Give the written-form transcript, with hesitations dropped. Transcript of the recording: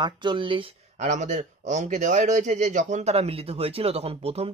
48। আর আমাদের অঙ্কে দেওয়াই রয়েছে যে যখন তারা মিলিত হয়েছিল তখন প্রথম।